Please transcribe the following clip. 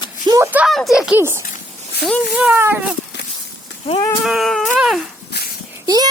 Мутант якийсь.